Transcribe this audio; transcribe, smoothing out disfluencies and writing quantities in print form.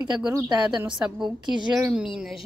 Fica grudada no sabugo que germina, gente.